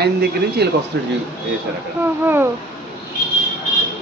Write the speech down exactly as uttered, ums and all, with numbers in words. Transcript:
ఆయన దగ్గర నుంచి వీళ్ళకి వస్తున్నాడు చేశారు అక్కడ. ఓహో.